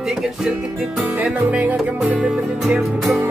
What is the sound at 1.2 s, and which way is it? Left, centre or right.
Music, right.